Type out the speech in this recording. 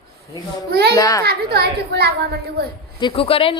ના. ખાધું તો આ ચીકુ લાગવા માંડ્યું, બોલ. તીખું કરે ને.